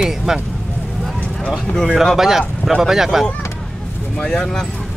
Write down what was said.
Mang? Alhamdulillah. Berapa banyak? Berapa banyak, Bang? Lumayan lah.